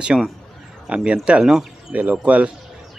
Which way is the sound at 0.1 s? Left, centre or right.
Centre.